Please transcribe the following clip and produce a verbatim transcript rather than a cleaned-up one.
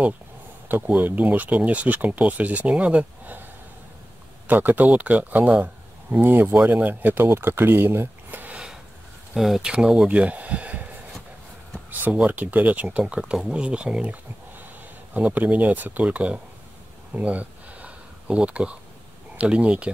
Такое, думаю, что мне слишком толсто здесь не надо. Так, эта лодка, она не вареная, эта лодка клееная. Э, технология сварки горячим там как-то воздухом у них. Она применяется только на лодках линейки.